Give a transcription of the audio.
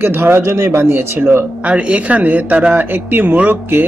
ধরার জন্য বানিয়েছিল। আর এখানে তারা একটি মোরগকে